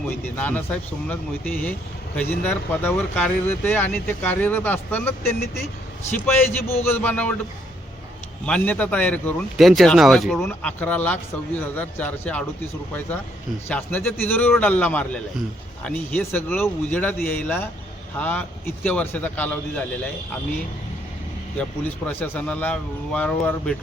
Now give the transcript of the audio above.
मोहिते, नानासाहेब सोमनाथ मोहिते हे खजिनदार पदावर कार्यरत आहे आणि ते कार्यरत असतानाच त्यांनी ती शिपायाची बोगस बनावट मान्यता तयार करून त्यांच्याच नावाची. शासनाकडून 11,26,438 रुपयाचा शासनाच्या तिजोरीवर डल्ला मारलेला आहे. आणि हे सगळं उजेडात यायला हा इतक्या वर्षाचा कालावधी झालेला आहे. आम्ही त्या पोलीस प्रशासनाला वारंवार भेटलो.